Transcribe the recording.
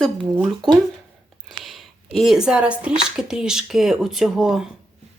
Цибульку. І зараз трішки-трішки у цього.